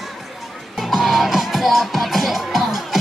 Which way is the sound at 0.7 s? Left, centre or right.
Centre.